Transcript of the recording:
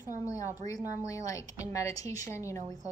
Normally, I'll breathe normally, like in meditation, you know, we close.